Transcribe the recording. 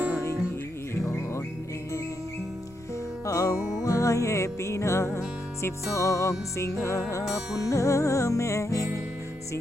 ยอ่อนแอ เอาไว้ปีหน้า 12 สิงหาพุ้นเน้อแม่ สิ